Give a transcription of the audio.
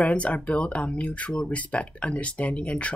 Friends are built on mutual respect, understanding, and trust.